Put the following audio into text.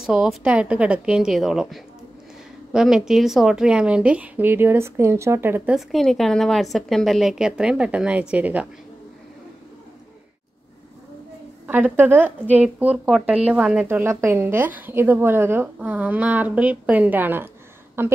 സോഫ്റ്റായിട്ട് കിടക്കുകയും ചെയ്തോളും. അപ്പോൾ മെറ്റീരിയൽസ് ഓർഡർ ചെയ്യാൻ വേണ്ടി വീഡിയോയുടെ സ്ക്രീൻഷോട്ട് എടുത്ത് സ്ക്രീനിൽ കാണുന്ന വാട്സപ്പ് നമ്പറിലേക്ക് എത്രയും പെട്ടെന്ന് അയച്ചു തരിക. അടുത്തത് ജയ്പൂർ കോട്ടണിൽ വന്നിട്ടുള്ള പ്രിന്റ് ഇതുപോലൊരു മാർബിൾ പ്രിന്റാണ്. അപ്പോൾ